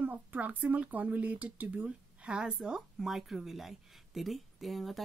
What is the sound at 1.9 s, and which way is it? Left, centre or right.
Speech, right.